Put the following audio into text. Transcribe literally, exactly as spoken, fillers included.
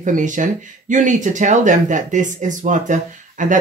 Information. You need to tell them that this is what, uh, and that.